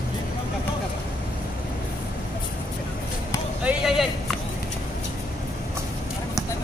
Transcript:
Ay, ay, ay.